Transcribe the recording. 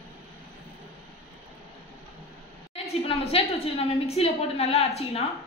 Friends, இப்போ நம்ம சேர்த்து வச்சு நம்ம மிக்சியில் போட்டு நல்லா அரைச்சிக்கலாம்.